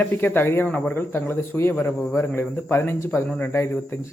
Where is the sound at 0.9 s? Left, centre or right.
Left.